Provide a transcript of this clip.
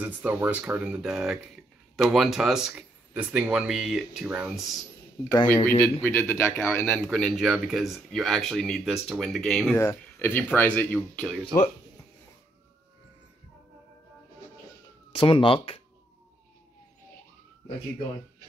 It's the worst card in the deck. The one Tusk, this thing won me 2 rounds. Banger, we did the deck out, and then Greninja, because you actually need this to win the game. Yeah. If you prize it, you kill yourself. What? Someone knock. No, keep going.